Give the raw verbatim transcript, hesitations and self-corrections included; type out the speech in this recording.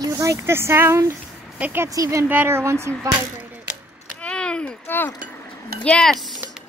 You like the sound? It gets even better once you vibrate it. Mm, oh, yes!